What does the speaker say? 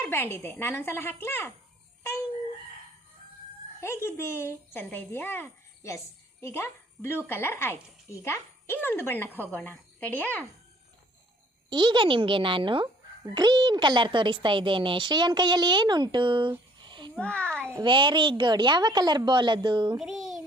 Band ಇದೆ. ನಾನೊಂದ್ಸಲ ಹಾಕ್ಲಾ? ಟೈಂಗ್. ಹೇಗಿದೆ? ಚಂದ ಇದೆಯಾ? ಎಸ್. ಈಗ ಬ್ಲೂ ಕಲರ್ ಆಯ್ತು. ಈಗ ಇನ್ನೊಂದು ಬಣ್ಣಕ್ಕೆ ಹೋಗೋಣ. ರೆಡಿಯಾ? ಈಗ ನಿಮಗೆ ನಾನು ಗ್ರೀನ್ ಕಲರ್ ತೋರಿಸ್ತಾ ಇದ್ದೇನೆ. ಶ್ರೇಯನ್ ಕೈಯಲ್ಲಿ ಏನುಂಟು? Very good. ಯಾವ ಕಲರ್ ಬಾಲ್ ಅದು? ಗ್ರೀನ್.